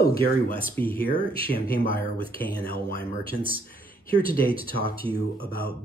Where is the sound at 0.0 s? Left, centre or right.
Left.